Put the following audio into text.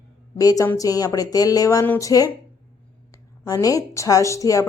2 ચમચી અહીં આપણે તેલ લેવાનું છે અને છાશથી આપણે.